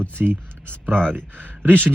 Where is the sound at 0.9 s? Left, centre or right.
Left.